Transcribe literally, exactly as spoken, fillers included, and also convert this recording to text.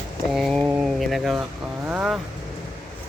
Ito yung ginagawa ko.